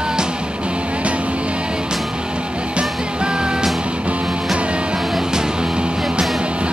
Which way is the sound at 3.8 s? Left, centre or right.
Right.